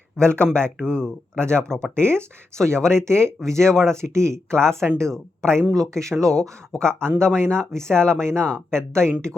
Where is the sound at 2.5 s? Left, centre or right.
Right.